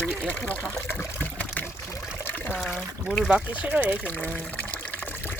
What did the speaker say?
여기 옆으로 가. 아, 물을 맞기 싫어해, 걔는.